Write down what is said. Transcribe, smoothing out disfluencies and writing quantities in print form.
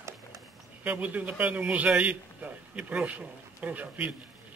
Яка буде, напевно, в музеї. І прошу, прошу квіти.